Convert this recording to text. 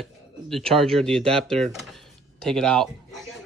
The charger, the adapter, take it out.